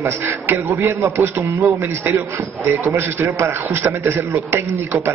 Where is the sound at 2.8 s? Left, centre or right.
Right.